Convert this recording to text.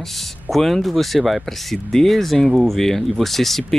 Quando você vai para se desenvolver e você se